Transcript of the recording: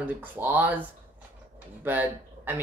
The claws, but I mean.